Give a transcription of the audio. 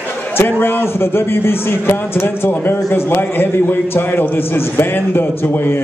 10 rounds for the WBC Continental America's Light Heavyweight title. This is Vanda to weigh in.